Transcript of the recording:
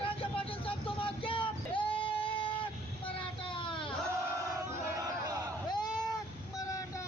जरांगे पाटील साहब, तुम आगे! एक मराठा, एक मराठा.